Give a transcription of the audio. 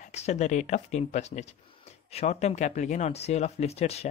Taxed at the rate of 10%. Short-term capital gain on sale of listed share.